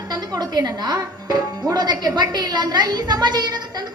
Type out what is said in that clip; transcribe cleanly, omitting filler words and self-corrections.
ತಂದು ಕೊಡುತ್ತೇನನ್ನ? ಉಡೋದಕ್ಕೆ ಬಟ್ಟೆ ಇಲ್ಲ ಅಂದ್ರ ಈ ಸಮಾಜ ಏನಾದ್ರೂ ತಂದು.